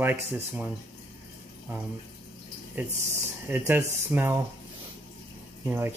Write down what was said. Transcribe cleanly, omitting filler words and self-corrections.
Likes this one. It does smell, you know, like.